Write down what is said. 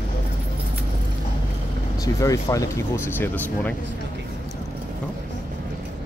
Two very fine looking horses here this morning. Oh.